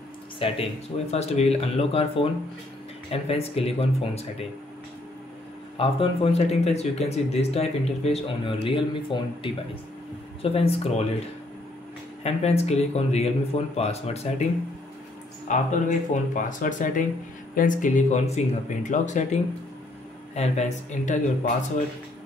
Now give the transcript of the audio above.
Setting. So first we will unlock our phone and friends click on phone setting. After on phone setting friends, you can see this type interface on your Realme phone device. So friends, scroll it and friends click on Realme phone password setting. After the phone password setting, friends click on fingerprint lock setting and friends enter your password.